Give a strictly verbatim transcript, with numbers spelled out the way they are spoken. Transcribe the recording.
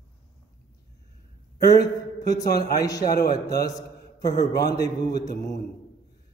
Earth puts on eyeshadow at dusk for her rendezvous with the moon.